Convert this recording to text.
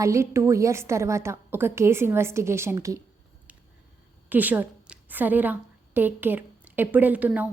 మళ్ళీ 2 ఇయర్స్ తర్వాత ఒక కేసు ఇన్వెస్టిగేషన్కి. కిషోర్, సరేరా, టేక్ కేర్. ఎప్పుడు వెళ్తున్నావు?